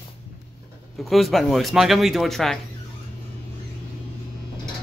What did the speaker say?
The close button works. Montgomery door track.